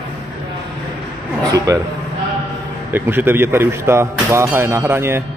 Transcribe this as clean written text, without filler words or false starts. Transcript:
Super. Jak můžete vidět, tady už ta váha je na hraně.